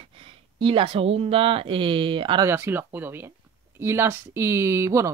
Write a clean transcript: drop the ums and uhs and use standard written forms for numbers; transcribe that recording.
Y la segunda, ahora ya sí lo cuido bien. Y bueno,